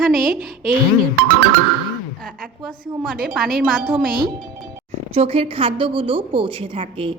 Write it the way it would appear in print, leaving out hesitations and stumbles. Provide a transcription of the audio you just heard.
এখানে এই অ্যাকুয়াস হিউমারে পানির মাধ্যমেই চোখের খাদ্যগুলো পৌঁছে থাকে।